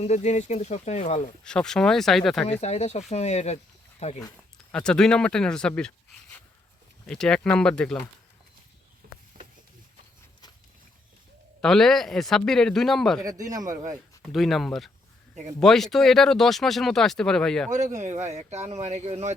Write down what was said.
সুন্দর জিনিস কিন্তু সবসময় ভালো। সব সময় চাহিদা থাকে। সবসময় চাহিদা সবসময় এটা থাকে। আচ্ছা, 2 নম্বরটা নিয়ে আসো সাব্বির। এটা 1 নাম্বার দেখলাম। তাহলে সাব্বির, এর 2 নাম্বার। এটা 2 নাম্বার ভাই। 2 নাম্বার। দেখেন। বয়স তো এটারও 10 মাসের মতো আসতে পারে ভাইয়া। ওইরকমই ভাই, একটা আনুমানিক 9।